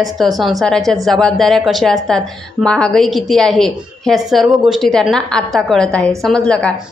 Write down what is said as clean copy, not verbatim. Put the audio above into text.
असतं, संसाराच्या जबाबदाऱ्या कशा असतात, महागाई किती आहे, ह्या सर्व गोष्टी त्यांना आत्ता कळत आहे. समजलं का?